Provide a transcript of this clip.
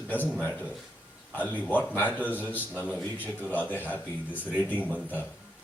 Doesn't matter. ಅಲ್ಲಿ what matters is ನನ್ನ ವೀಕ್ಷಕರು ಅದೇ happy, this rating ಬಂತ.